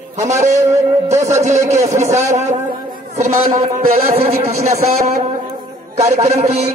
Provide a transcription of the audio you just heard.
हमारे दौसा जिले के एसपी साहब श्रीमान प्रहलाद सिंह जी कृष्णा साहब कार्यक्रम की।